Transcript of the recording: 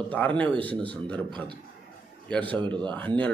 6ನೇ ವಯಸ್ಸಿನ ಸಂದರ್ಭ ಅದು. 2012.